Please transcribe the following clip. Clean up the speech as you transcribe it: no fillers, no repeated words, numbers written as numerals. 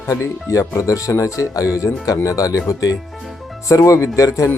खाली या प्रदर्शनाचे आयोजन करण्यात आले होते. सर्व विद्यार्थ्यांनी.